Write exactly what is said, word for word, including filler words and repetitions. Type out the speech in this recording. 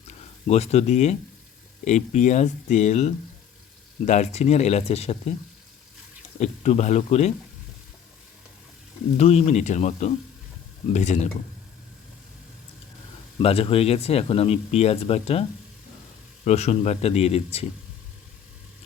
গোস্ত দিয়ে এই পেঁয়াজ, তেল, দারচিনি আর এলাচের সাথে একটু ভালো করে দুই মিনিটের মতো ভেজে নেব। ভাজা হয়ে গেছে। এখন আমি পেঁয়াজ বাটা, রসুন বাটা দিয়ে দিচ্ছি।